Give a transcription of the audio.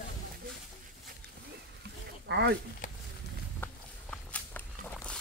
Ay.